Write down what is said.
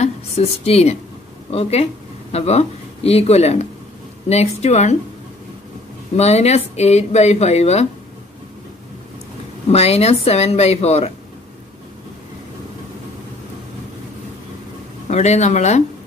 16. Okay, അപ്പോൾ ഈക്വലാണ്. Next one -8 by 5 -7 by 4. അവിടെ നമ്മൾ